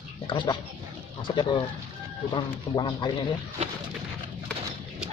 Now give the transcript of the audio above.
Ya, karena sudah masuk ya ke lubang pembuangan airnya ini ya.